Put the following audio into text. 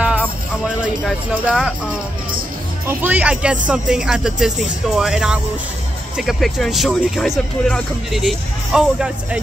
I want to let you guys know that. Hopefully I get something at the Disney store and I will take a picture and show you guys and put it on community. Oh guys, and